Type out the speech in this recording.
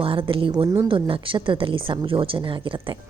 ವಾರದಲ್ಲಿ ಒಂದೊಂದು ನಕ್ಷತ್ರದಲ್ಲಿ ಸಂಯೋಜನೆ ಆಗಿರುತ್ತೆ.